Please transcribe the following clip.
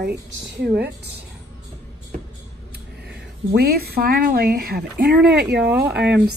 Right to it. We finally have internet, y'all. I am